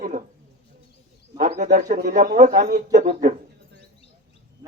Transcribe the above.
दिलं. मार्गदर्शन दिल्यामुळेच आम्ही इतक्या दूर गेलो.